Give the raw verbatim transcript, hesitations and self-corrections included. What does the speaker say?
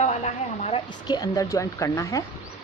वाला है हमारा, इसके अंदर ज्वाइंट करना है।